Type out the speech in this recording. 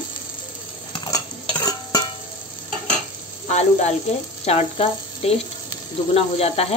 आलू डाल के चाट का टेस्ट दुगना हो जाता है।